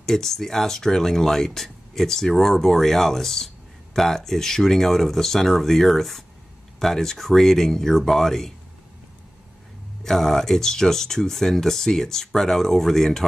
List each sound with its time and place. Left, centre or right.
0.0 s speech: centre
10.0 s speech: centre